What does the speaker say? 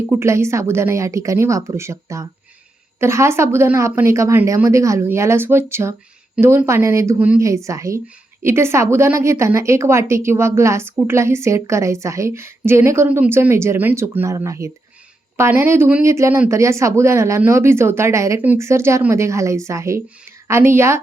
कुठलाही साबुदाणा या ठिकाणी वापरू शकता. तर हा साबुदाणा आपण एका भांड्यामध्ये घालून याला स्वच्छ 2 पाण्याने धुवून घ्यायचा आहे. इथे साबुदाणा घेताना एक वाटी किंवा ग्लास कुठलाही सेट करायचा आहे, जेणेकरून तुमचं मेजरमेंट चुकणार नाहीत. पाण्याने धुवून घेतल्यानंतर या साबुदाण्याला न भिजवता डायरेक्ट मिक्सर जारमध्ये घालायचं आहे आणि या.